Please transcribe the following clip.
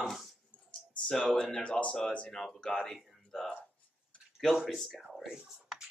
And there's also, as you know, Bugatti in the Gilcrease Gallery.